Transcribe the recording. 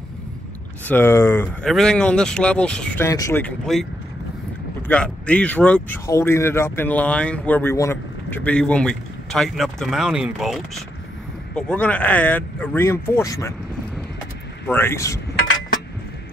So everything on this level is substantially complete. We've got these ropes holding it up in line where we want it to be when we tighten up the mounting bolts. But we're going to add a reinforcement brace.